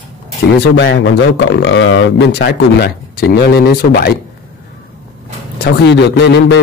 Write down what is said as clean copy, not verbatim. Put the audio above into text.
Chỉnh lên số 3, còn dấu cộng ở bên trái cùng này chỉnh lên đến số 7. Sau khi được lên đến B.